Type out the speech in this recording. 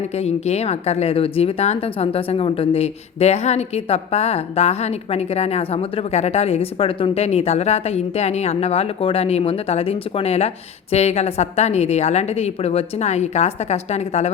ఇంకేం అక్కర్లేదు. జీవితాంతం సంతోషంగా ఉంటుంది. దేహానికి తప్ప దాహానికి పనికిరాని ఆ సముద్రపు కెరటాలు ఎగిసిపడుతుంటే నీ తలరాత ఇంతే అని అన్నవాళ్ళు కూడా నీ ముందు తలదించుకునేలా చేయగల సత్తా నీది. అలాంటిది ఇప్పుడు వచ్చిన ఈ కాస్త కష్టానికి తల.